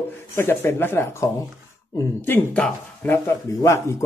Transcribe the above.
ก็จะเป็นลักษณะของ จิ้งก่านะก็หรือว่าอีกัว